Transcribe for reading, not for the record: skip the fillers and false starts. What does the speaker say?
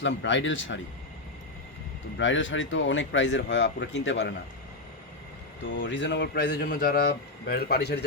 Bridal sari. তো bridal sari তো অনেক প্রাইজের হয়, আপুরা কিনতে পারে না। তো রিজনেবল প্রাইসের জন্য যারা ব্রাইডাল পাড়ি শাড়ি।